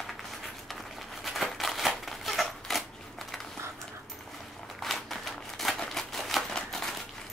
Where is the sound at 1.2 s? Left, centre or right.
Centre.